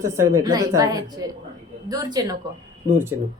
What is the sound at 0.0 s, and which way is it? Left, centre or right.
A woman's voice, centre.